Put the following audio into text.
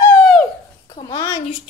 Come on, you